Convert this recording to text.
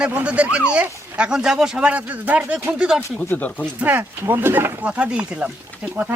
বন্ধুদেরকে নিয়ে এখন যাবো সবার হাতে। ধর খুন্তি ধর তুই। খুন্তি ধর, খুন্তি ধর। হ্যাঁ, বন্ধুদের কথা দিয়েছিলাম, সে কথা।